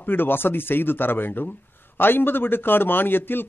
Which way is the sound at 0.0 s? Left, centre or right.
Left.